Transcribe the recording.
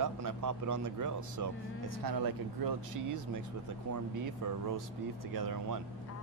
Up and I pop it on the grill. So it's kind of like a grilled cheese mixed with a corned beef or a roast beef together in one.